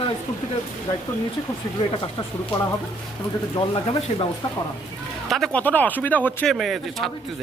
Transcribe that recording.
School থেকে দায়িত্ব নিয়েছে, খুব শীঘ্রই এটা কাজটা শুরু করা হবে এবং যাতে জল না যাবে সেই ব্যবস্থা করা হবে। তাতে কতটা অসুবিধা হচ্ছে ছাত্রীদের?